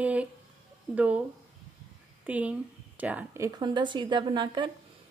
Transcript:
1 2 3 4, एक फंदा सीधा बनाकर।